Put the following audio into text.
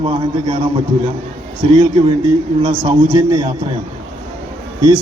വാഹനത്തിൽ കയറാൻ പറ്റൂല. സ്ത്രീകൾക്ക് വേണ്ടിയുള്ള സൗജന്യ യാത്രയാണ്. ഈ.